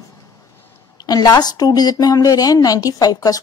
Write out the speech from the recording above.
And last 2 digit में हम ले रहे हैं 95 का।